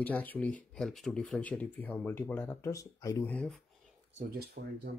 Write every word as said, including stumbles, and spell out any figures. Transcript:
Which actually helps to differentiate if you have multiple adapters. I do have. So just for example,